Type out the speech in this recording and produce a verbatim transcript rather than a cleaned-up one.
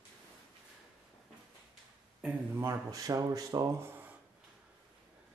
And the marble shower stall.